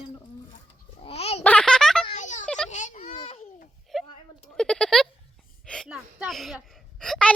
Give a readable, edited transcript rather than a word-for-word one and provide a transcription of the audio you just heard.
น่ะ จับเลย